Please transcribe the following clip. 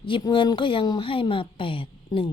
หยิบเงินก็ยังให้มา8 1